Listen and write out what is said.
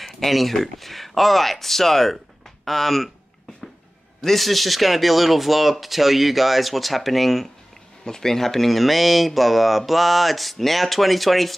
Anywho. Alright, so, this is just going to be a little vlog to tell you guys what's happening, what's been happening to me, blah, blah, blah. It's now 2020.